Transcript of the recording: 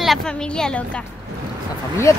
La familia loca. La familia.